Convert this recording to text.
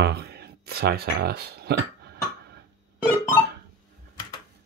Thai sauce.